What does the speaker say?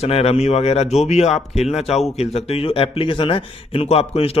है, रमी वगैरह जो भी आप खेलना चाहो वो खेल सकते हो। ये जो एप्लीकेशन है इनको आपको इंस्टॉल।